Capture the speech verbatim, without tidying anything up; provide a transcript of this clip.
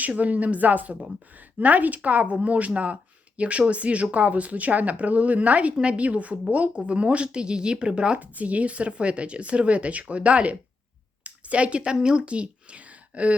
Очищувальним засобом. Навіть каву можна, якщо ви свіжу каву случайно пролили навіть на білу футболку, ви можете її прибрати цією серветочкою. Далі, всякі там мілкі.